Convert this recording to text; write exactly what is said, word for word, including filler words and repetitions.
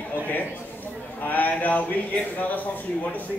Okay. And uh, we'll get another song. So you want to sing?